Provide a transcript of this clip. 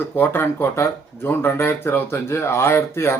Quarter on quarter June 2025 1200.